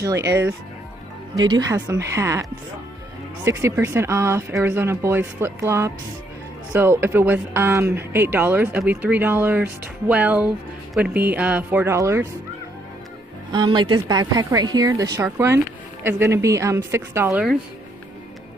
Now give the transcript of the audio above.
Usually is. They do have some hats. 60% off Arizona Boys flip-flops. So if it was $8, it'd be $3. 12 would be $4. Like this backpack right here, the shark one, is going to be $6.